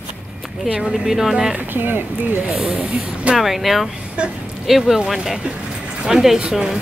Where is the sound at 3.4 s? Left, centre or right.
Centre.